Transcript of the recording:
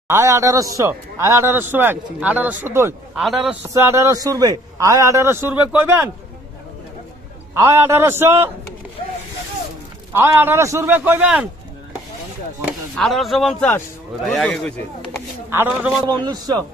আয় 1800, আয় 1801, 1802, 1800, 1800 রুপে, আয় 1800 রুপে কইবেন? আয় 1800, আয় 1800 রুপে কইবেন? 1850, 1800, 1900।